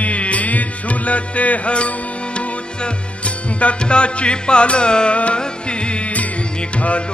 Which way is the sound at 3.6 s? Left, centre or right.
Left.